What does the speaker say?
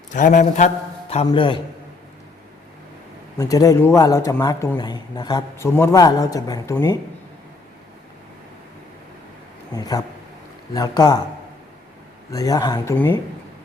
ใช้ไม้บรรทัดทำเลย มันจะได้รู้ว่าเราจะ mark ตรงไหนนะครับ สมมติว่าเราจะแบ่งตรงนี้ นี่ครับ แล้วก็ ระยะห่างตรงนี้